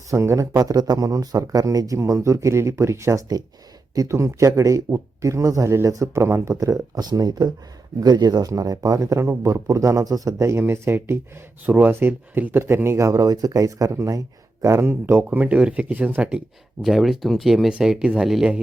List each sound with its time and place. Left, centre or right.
0.1 s speech: right
0.5 s speech: right
2.0 s speech: right
6.9 s speech: right
10.6 s speech: right
11.6 s speech: right
13.1 s speech: right
14.6 s speech: right
16.8 s speech: centre